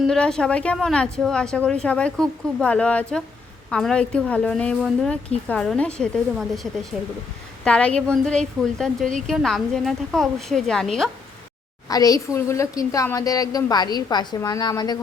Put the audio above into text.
বন্ধুরা সবাই কেমন আছো? আশা করি সবাই খুব খুব ভালো আছো। আমরাও একটু ভালো নেই বন্ধুরা, কী কারণে সেটাই তোমাদের সাথে শেয়ার করব। তার আগে বন্ধুরা, এই ফুলটার যদি কেউ নাম জেনে থাকো অবশ্যই জানিও। আর এই ফুলগুলো কিন্তু আমাদের একদম বাড়ির পাশে, মানে আমাদের।